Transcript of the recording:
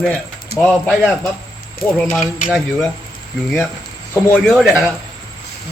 เนี่ยพอไปแรกปั๊บโคตรทรมานน่าหิวแล้วอยู่อย่างเงี้ยขโมยเนื้อแดกอะ